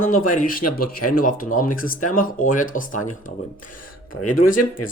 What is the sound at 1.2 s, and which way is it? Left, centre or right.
Speech, left.